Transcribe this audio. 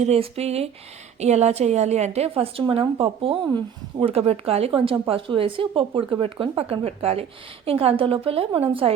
ఈ రెసిపీ ఎలా చేయాలి అంటే ఫస్ట్ మనం పప్పు ఉడకబెట్టుకోవాలి. కొంచెం పసుపు వేసి పప్పు ఉడకబెట్టుకొని పక్కన పెట్టుకోవాలి. ఇంకా అంతలోపల మనం సైడ్.